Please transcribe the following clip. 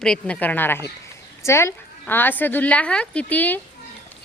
प्रयत्न करणार आहेत. चल असदुल्लाह, किती?